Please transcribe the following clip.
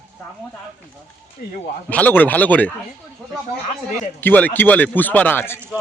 ভালো করে, ভালো করে। কি বলে, কি বলে? পুষ্পা রাজ।